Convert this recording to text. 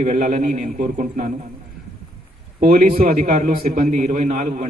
వెళ్ళాలని నేను కోరుకుంటున్నాను. పోలీసు అధికారులు, సిబ్బంది 24 గంటలు.